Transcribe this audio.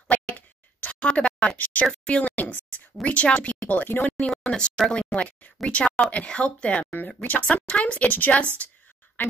Like, talk about it, share feelings, reach out to people. If you know anyone that's struggling, like, reach out and help them. Reach out. Sometimes it's just, I'm